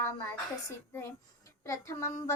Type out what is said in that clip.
कामार्थसिद्धये। प्रथमं।